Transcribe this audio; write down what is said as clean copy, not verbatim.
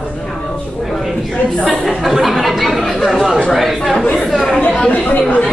What are you gonna do when you grow up, right?